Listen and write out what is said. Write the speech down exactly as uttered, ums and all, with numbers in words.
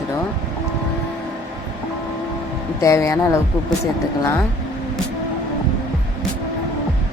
தேவையான அளவுக்கு உப்பு சேர்த்துக்கலாம்.